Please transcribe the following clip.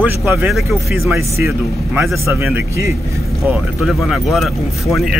Hoje, com a venda que eu fiz mais cedo, mais essa venda aqui, ó, eu tô levando agora um fone.